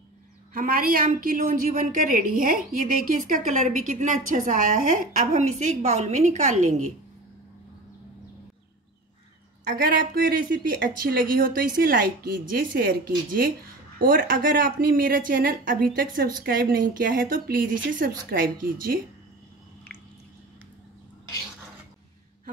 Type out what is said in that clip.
हमारी आम की लौंजी बनकर रेडी है। ये देखिए, इसका कलर भी कितना अच्छा सा आया है। अब हम इसे एक बाउल में निकाल लेंगे। अगर आपको ये रेसिपी अच्छी लगी हो तो इसे लाइक कीजिए, शेयर कीजिए और अगर आपने मेरा चैनल अभी तक सब्सक्राइब नहीं किया है तो प्लीज़ इसे सब्सक्राइब कीजिए।